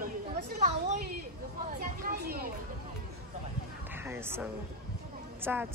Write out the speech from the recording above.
我们是老挝语加泰语。泰森炸。